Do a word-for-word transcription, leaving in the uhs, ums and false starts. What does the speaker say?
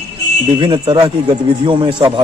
विभिन्न तरह की गतिविधियों में सहभागी।